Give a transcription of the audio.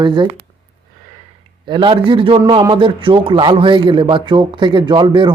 হয়ে যায়। অ্যালার্জির জন্য আমাদের চোখ লাল হয়ে গেলে বা চোখ থেকে জল বের।